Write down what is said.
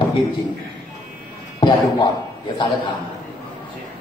ยื่นจริง พยายามดูก่อนเดี๋ยวศาลจะถาม